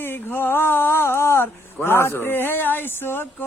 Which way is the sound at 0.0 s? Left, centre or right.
Left.